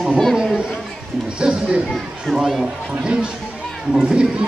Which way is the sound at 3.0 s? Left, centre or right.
Centre.